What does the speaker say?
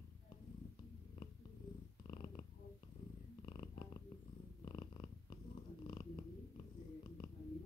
Takim Čiže Študium Science Ozamnjene Lisice je.